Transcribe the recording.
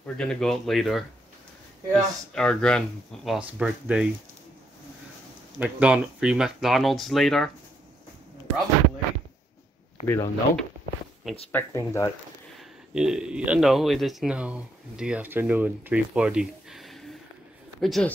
We're gonna go out later. Yeah. It's our grandma's birthday. Free McDonald's later. Probably. We don't know. I'm expecting that. You know, it is now the afternoon, 3:40. We're just